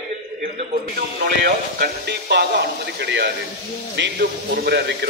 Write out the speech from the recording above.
இருந்து கொண்டு மீண்டும் நுழைய கண்டிப்பாக அனுமதி கிடையாது. மீண்டும் ஒருமுறை அறிவிக்கிறோம்.